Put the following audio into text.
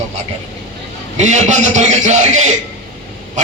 మాట్లాడండి. మీ ఇబ్బంది తొలగించడానికి.